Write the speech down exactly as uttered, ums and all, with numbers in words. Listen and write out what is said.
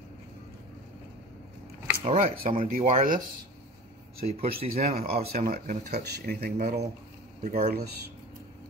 All right, so I'm gonna dewire this. So you push these in. Obviously, I'm not gonna touch anything metal regardless.